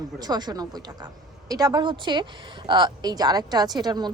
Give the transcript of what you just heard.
690 টাকা। এটা আবার হচ্ছে এই যে আরেকটা আছে, এটার মধ্যে।